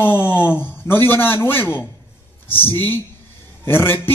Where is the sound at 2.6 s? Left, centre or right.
Left.